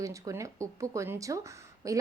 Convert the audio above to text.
ఉపయోగించుకునే ఉప్పు కొంచెం ఇలా.